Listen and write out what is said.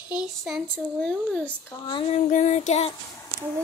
Okay, since Lulu's gone, I'm gonna get a